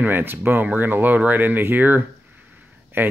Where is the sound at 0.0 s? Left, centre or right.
Right.